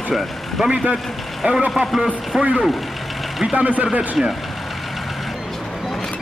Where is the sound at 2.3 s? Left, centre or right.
Right.